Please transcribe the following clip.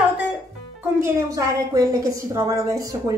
Carote conviene usare quelle che si trovano adesso, quelle